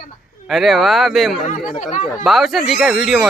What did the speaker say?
અરે વાહ, બે બાવ છે ને દીકરા વિડીયોમાં.